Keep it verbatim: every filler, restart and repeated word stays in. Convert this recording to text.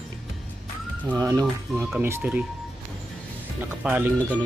Uh, ano mga kamystery, nakapaling na gano'n.